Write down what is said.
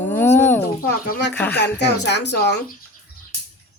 ส่วนตัวพ่อก็มักคือกัน932